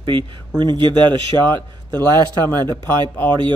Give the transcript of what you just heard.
We're going to give that a shot. The last time I had to pipe audio